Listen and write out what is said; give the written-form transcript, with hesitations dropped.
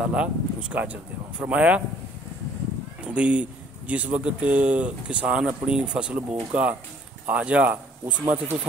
ताला उसका अजर देगा। फरमाया भी जिस वक्त किसान अपनी फसल बो का आ जा, उसमें तो।